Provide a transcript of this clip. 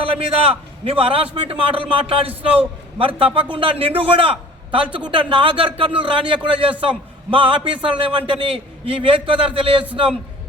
మీద నీవు హరాస్మెంట్ మాటలు మాట్లాడిస్తున్నావు. మరి తప్పకుండా నిన్ను కూడా తలుచుకుంటే నాగర్ కర్నూలు రానియకుండా చేస్తాం. మా ఆఫీసర్లు ఏమంటని ఈ వేదిక ద్వారా తెలియజేస్తున్నాం.